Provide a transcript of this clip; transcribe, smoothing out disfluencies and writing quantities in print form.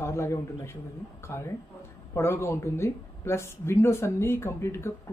Car లాగే ఉంటుంది యాక్చువల్గా, ఇది కారే పొడవుగా ఉంటుంది. ప్లస్ విండోస్ అన్నీ కంప్లీట్గా.